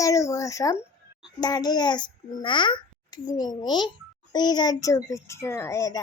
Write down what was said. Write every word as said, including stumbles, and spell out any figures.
కోసం రెడీ చేసుకున్న దీనిని ఈరోజు చూపించిన.